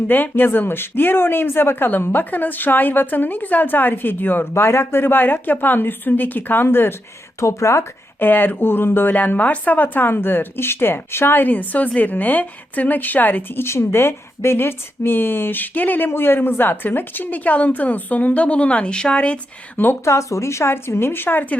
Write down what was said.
Yazılmış. Diğer örneğimize bakalım. Bakınız, şair vatanı ne güzel tarif ediyor. Bayrakları bayrak yapan üstündeki kandır. Toprak eğer uğrunda ölen varsa vatandır. İşte şairin sözlerini tırnak işareti içinde belirtmiş. Gelelim uyarımıza. Tırnak içindeki alıntının sonunda bulunan işaret, nokta, soru işareti, ünlem işareti.